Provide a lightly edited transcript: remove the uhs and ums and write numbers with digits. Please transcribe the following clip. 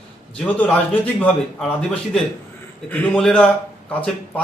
যেহেতু রাজনৈতিকভাবে আর আদিবাসীদের তৃণমূলেরা কাছে।